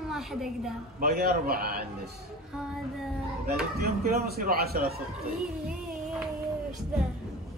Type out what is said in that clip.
واحد أقدر؟ باقي أربعة عندك. هذا. إذا جبتيهم كلهم يصيروا 10 صرتي. إيه، وش ذا؟